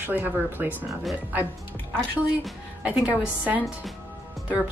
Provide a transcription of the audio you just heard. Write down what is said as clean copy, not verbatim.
Actually have a replacement of it. I think I was sent the